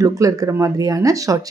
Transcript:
லுக்கில் இருக்கிற மாதிரியான ஷார்ட்.